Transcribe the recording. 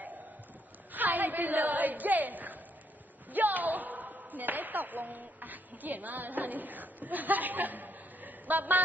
ให้ไปเลยเย่ โย เดี๋ยวได้ตกลง เกลียดมากเลยท่านี้ แบบมา